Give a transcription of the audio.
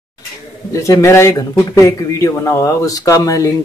जैसे मेरा एक घनफुट पे एक वीडियो बना हुआ है, उसका मैं लिंक।